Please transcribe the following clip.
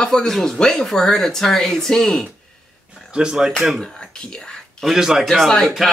Motherfuckers was waiting for her to turn 18. Just like Kendall. I mean, just like Kylie.